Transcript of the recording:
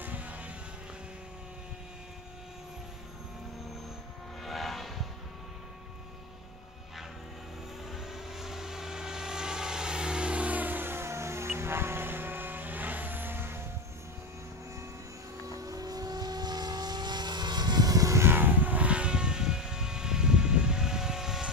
(no speech)